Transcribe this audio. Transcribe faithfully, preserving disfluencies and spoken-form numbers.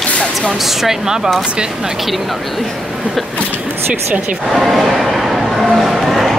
That's gone straight in my basket. No kidding, not really. It's too expensive.